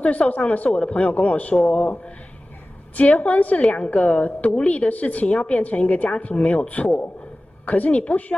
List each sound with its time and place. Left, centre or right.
0.0 s a woman's voice: left
3.2 s a woman's voice: left